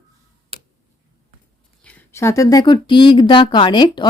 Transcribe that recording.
সাথে দেখো, tick the correct.